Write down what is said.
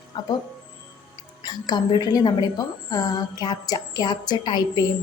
അപ്പോൾ കമ്പ്യൂട്ടറിൽ നമ്മളിപ്പോൾ ക്യാപ്ച ടൈപ്പ്.